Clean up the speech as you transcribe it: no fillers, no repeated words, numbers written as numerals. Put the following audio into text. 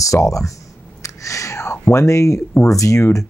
Install them. When they reviewed